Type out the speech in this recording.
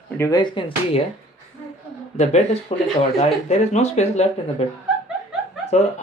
But you guys can see here, the bed is fully covered. There is no space left in the bed. So.